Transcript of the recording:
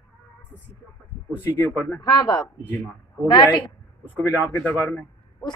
उसी के ऊपर ना? हाँ बाबू। जी माँ, वो भी आए, उसको भी लाऊं आपके दरबार में?